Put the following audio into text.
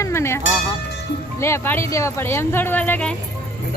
મને લે પાડી દેવા પડે એમ થોડું હાલે કાંઈ.